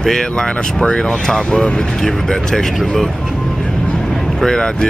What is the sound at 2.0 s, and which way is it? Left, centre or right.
Speech, centre.